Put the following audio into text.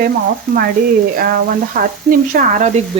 Flame of ಮಾಡಿ ಒಂದು 10 ನಿಮಿಷ ಆರೋದಕ್ಕೆ.